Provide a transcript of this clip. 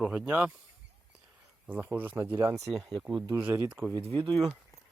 Доброго дня. Знаходжусь на ділянці, яку дуже рідко відвідую.